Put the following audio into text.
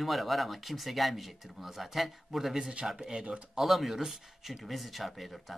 Numara var ama kimse gelmeyecektir buna zaten. Burada vezir çarpı E4 alamıyoruz. Çünkü vezir çarpı E4'ten